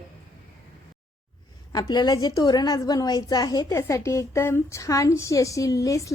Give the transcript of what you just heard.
आपल्याला जे तोरण आज बनवायचं आहे त्यासाठी एकदम छानशी अशी लेस.